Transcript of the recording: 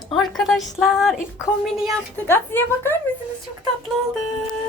Arkadaşlar, ilk kombini yaptık. Asya'ya bakar mısınız? Çok tatlı oldu.